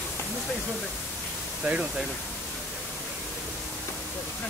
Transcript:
സൈഡും സൈഡും.